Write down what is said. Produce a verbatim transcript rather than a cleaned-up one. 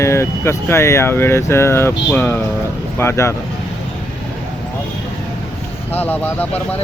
कसं काय या वेळेस अ, प- बाजार? सालाबादाप्रमाणे.